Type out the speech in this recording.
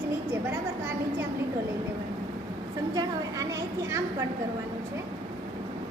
નીચે, બરાબર? તો આ નીચે આમ લીટો લઈ લેવાનો, સમજાણ? હવે આને અહીંથી આમ કટ કરવાનું છે.